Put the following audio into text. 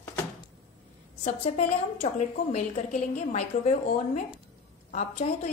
सबसे पहले हम चॉकलेट को मेल्ट करके लेंगे माइक्रोवेव ओवन में। आप चाहे तो।